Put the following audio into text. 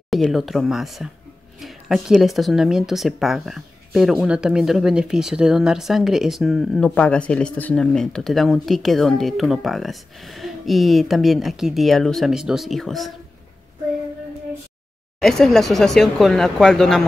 Y el otro Masa. Aquí el estacionamiento se paga, pero uno también de los beneficios de donar sangre es no pagas el estacionamiento, te dan un ticket donde tú no pagas. Y también aquí di a luz a mis dos hijos. Esta es la asociación con la cual donamos.